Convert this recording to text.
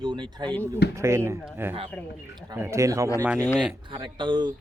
อยู่ในเทรนอยู่ เทรนเออ ครับ เทรน เทรนเขาประมาณนี้ character.